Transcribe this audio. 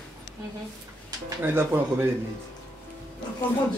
Eza mpona combien de minutes?